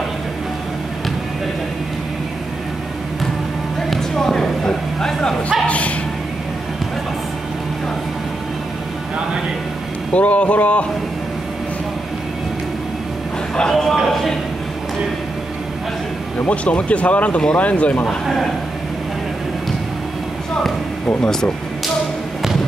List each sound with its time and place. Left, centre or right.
3.9 s a sound: centre
5.7 s speech: left
10.1 s speech: left
13.6 s a man's voice: centre
16.4 s speech: left
21.2 s speech: centre